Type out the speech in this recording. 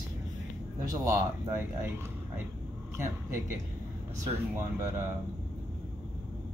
There's a lot. Like I can't pick a certain one, but.